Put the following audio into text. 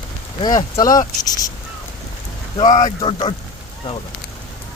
ए चला. बघा.